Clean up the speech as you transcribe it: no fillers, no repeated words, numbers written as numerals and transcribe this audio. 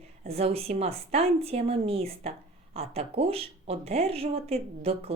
за усіма станціями міста, а також одержувати.